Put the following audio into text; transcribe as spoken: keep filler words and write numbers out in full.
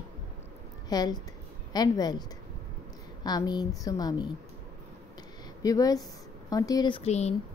health and wealth. Ameen Summa Ameen. Viewers, onto your screen.